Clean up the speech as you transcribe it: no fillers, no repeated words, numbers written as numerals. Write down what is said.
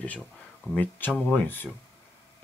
でしょ。めっちゃおもろいんですよ。